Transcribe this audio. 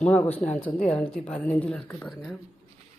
மூணாவது question answer வந்து 215இல் இருக்குது பாருங்கள்.